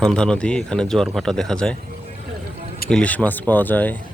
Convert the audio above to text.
সন্ধ্যা নদী, এখানে জোয়ার ভাটা দেখা যায়, ইলিশ মাছ পাওয়া যায়।